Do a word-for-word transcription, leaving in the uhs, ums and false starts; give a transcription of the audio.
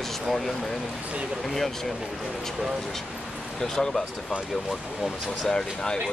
He's a smart young man, and, and he understands what we're doing at the position. Coach, talk about Stephon Gilmore's performance on Saturday night.